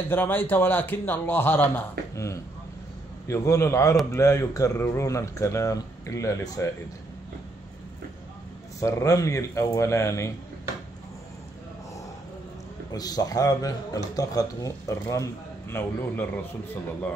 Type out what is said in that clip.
إذ رميت ولكن الله رمى. يقول العرب لا يكررون الكلام إلا لفائدة. فالرمي الأولاني الصحابة التقطوا الرمل نولوه للرسول صلى الله.